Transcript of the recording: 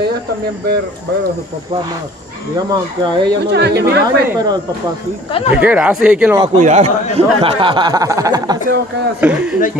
Ella también ver a su papá más. Digamos, aunque a ella no le dé más años, pero al papá sí. Qué gracia, ¿quién lo va a cuidar? No, el paseo que hay así.